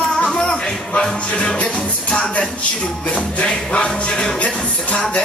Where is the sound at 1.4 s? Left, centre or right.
Left.